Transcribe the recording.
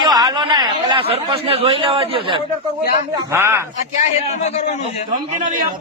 હાલો ને, પેલા સરપંચ ને જોઈ લેવા દો સાહેબ. હા. આ ક્યાં હેતુમાં કરવાનું છે? ધમકી નથી.